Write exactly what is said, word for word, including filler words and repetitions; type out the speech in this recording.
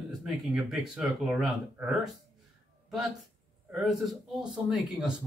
Is making a big circle around Earth, but Earth is also making a small